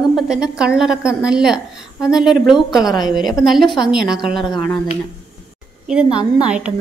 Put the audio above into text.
ആകുമ്പോൾ തന്നെ കളറൊക്കെ നല്ലൊരു ബ്ലൂ കളറായി വരും. അപ്പോൾ നല്ല ഭംഗിയാണ് ആ കളർ കാണാൻ തന്നെ. ഇത് നന്നായിട്ടൊന്ന്.